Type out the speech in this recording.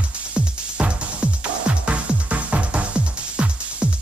(no speech)